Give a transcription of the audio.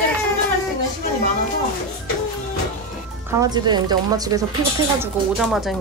충전할 수 있는 시간이 많아서. 강아지들 이제 엄마 집에서 픽업해가지고 오자마자.